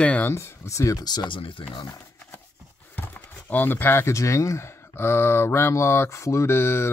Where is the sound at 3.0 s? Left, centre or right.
Left.